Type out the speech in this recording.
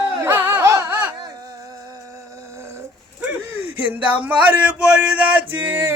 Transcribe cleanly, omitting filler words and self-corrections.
இந்த மாதிரி பொழுதாச்சு.